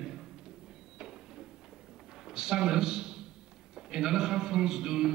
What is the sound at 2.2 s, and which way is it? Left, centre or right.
A man's voice, centre.